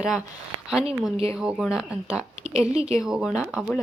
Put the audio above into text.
ಹನಿಮೂನ್ಗೆ ಹೋಗೋಣ ಅಂತ. ಎಲ್ಲಿಗೆ ಹೋಗೋಣ? ಅವಳ.